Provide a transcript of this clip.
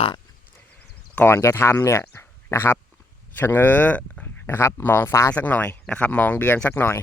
ก่อนจะทำเนี่ยนะครับ ชะเง้อนะครับ มองฟ้าสักหน่อยนะครับ มองเดือนสักหน่อย